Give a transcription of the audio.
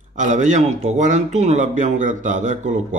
Allora, vediamo un po', 41 l'abbiamo grattato, eccolo qua.